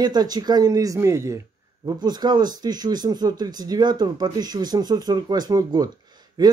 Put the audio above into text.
Монета отчеканена из меди. Выпускалась с 1839 по 1848 год. Вес